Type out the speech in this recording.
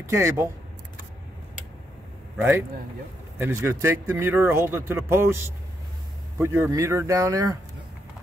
Cable, right? Yep. And he's going to take the meter, hold it to the post, put your meter down there. Yep.